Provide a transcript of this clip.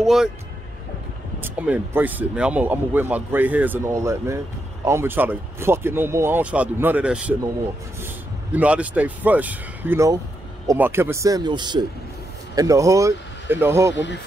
What? I'm gonna embrace it, man. I'm gonna wear my gray hairs and all that, man. I don't even try to pluck it no more. I don't try to do none of that shit no more. You know, I just stay fresh, you know, on my Kevin Samuels shit. In the hood, when we